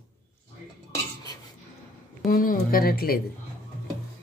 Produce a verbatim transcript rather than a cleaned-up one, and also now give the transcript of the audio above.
Phone correct లేదు.